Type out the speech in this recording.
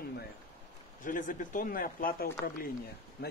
Железобетонная плата управления.